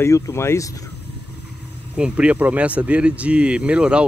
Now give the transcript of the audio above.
Ailton Maestro cumprir a promessa dele de melhorar o